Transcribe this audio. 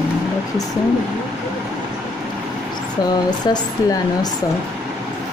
લખીશું સ, સસલાનો સ.